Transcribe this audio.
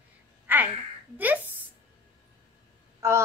And this